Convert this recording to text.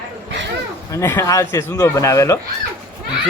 અને આ છે સુંદો બનાવેલો.